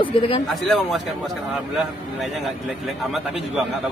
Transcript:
Gitu kan. Hasilnya memuaskan, alhamdulillah nilainya nggak jelek-jelek amat, tapi juga nggak.